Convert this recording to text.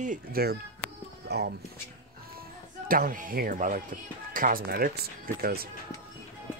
They're down here by like the cosmetics because.